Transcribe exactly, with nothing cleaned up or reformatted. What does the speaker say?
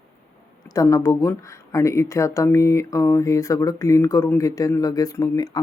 त्यांना बघून. आणि इथे आता मी हे सगळं क्लीन करून घेते आणि लगेच मग मी.